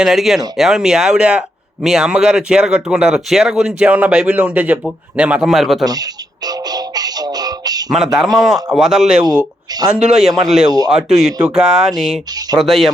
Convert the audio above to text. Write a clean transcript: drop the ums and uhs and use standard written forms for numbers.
నేను అడిగాను, ఏమన్నా మీ ఆవిడ మీ అమ్మగారు చీర కట్టుకుంటారు, చీర గురించి ఏమన్నా బైబిల్లో ఉంటే చెప్పు, నేను మతం మారిపోతాను. మన ధర్మం వదలలేవు, అందులో ఎమరలేవు, అటు ఇటు కానీ హృదయం.